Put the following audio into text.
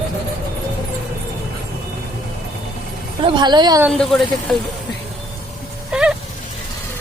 ওরা ভালোই আনন্দ করেছে কালকে।